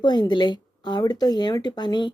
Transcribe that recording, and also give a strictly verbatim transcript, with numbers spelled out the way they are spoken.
పోయిందిలే, ఆవిడతో ఏమిటి పని?